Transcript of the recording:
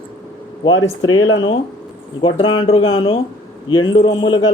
వారి స్త్రీలను గొడ్రాండ్రుగాను ఎండు రొమ్ములు గల.